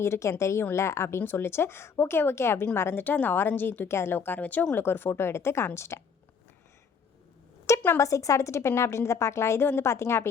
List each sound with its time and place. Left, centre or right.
0.0 s a woman's voice: left
7.9 s a woman's voice: left